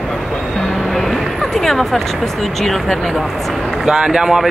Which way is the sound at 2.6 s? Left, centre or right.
Centre.